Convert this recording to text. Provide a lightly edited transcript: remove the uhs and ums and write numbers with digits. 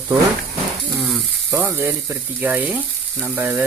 தூள். இப்போ வேலிப்பருத்திக்காய் நம்ம.